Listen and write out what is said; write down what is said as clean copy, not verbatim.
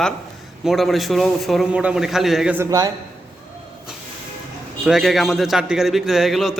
মোটামুটি শোরুম মোটামুটি খালি হয়ে গেছে প্রায়। তো এক এক আমাদের চারটি গাড়ি বিক্রি হয়ে গেল। তো।